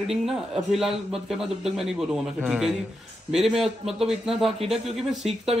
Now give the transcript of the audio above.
Trading ना फिलहाल मत करना जब तक मैं नहीं बोलूंगा। मैं कहा ठीक है जी। मेरे में मतलब इतना था कीड़ा, क्योंकि मैं सीखता भी।